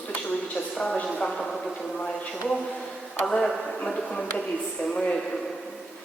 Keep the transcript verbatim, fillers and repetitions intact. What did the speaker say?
То чоловіча справа, жінкам там робити немає чого. Але ми документалісти, ми.